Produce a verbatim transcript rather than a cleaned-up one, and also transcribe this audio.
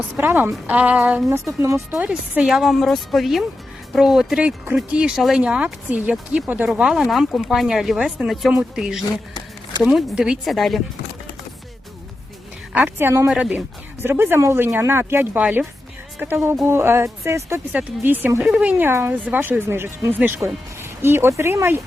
Справам. А в наступному сторіс я вам розповім про три круті шалені акції, які подарувала нам компанія Лівеста на цьому тижні. Тому дивіться далі. Акція номер один. Зроби замовлення на п'ять балів з каталогу. Е, Це сто п'ятдесят вісім гривень е, з вашою знижкою. І отримай.